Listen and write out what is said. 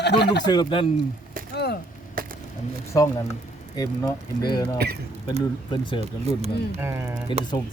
รุ่นลูกเสิร์ฟนั่น เออ อันซ่องกันเอ็มเนาะเอ็มเดอร์เนาะเป็นรุ่นเป็นเสิร์ฟกันรุ่นนั้น เออ เป็นส่ง